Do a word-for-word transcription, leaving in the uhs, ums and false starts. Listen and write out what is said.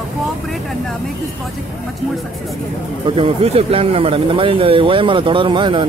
Cooperate and make this project much more successful. Okay, உங்கள் future plan என்ன madam? இந்த மாதிரி இந்த ஓஎம்ஆர் தொடருமா? இந்த?